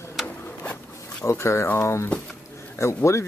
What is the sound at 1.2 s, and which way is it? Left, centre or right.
Speech, left.